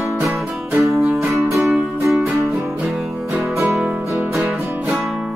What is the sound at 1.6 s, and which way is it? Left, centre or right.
Music, centre.